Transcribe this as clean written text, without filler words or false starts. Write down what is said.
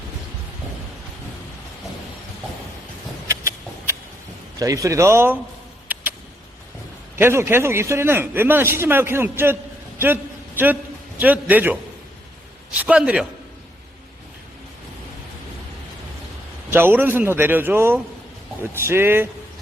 자, 입소리 더. 계속, 계속 입소리는 웬만하면 쉬지 말고 계속 쯧, 쯧, 쯧, 쯧 내줘. 습관 들여. 자, 오른손 더 내려줘. 그렇지.